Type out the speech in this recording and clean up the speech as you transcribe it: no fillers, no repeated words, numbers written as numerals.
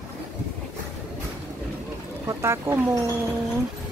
Kota kumuh.